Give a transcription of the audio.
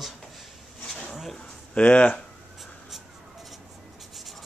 All right. Yeah.